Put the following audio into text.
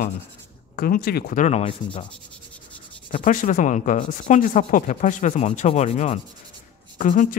그 흠집이 그대로 남아 있습니다. 180에서, 그러니까 스폰지 사포 180에서 멈춰버리면 그 흠집.